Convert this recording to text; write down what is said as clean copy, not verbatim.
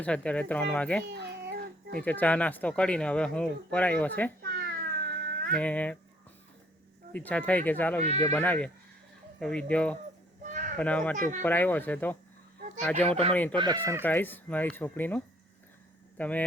અત્યારે 3 વાગે નીચે ચા નાસ્તો કરીને હવે હું ઉપર આવ્યો છે ને ઈચ્છા થઈ કે ચાલો વિડીયો બનાવીએ, તો વિડીયો બનાવવા માટે ઉપર આવ્યો છે. તો આજે હું તમારે ઇન્ટ્રોડક્શન કરાવીશ મારી છોકરીનું. તમે.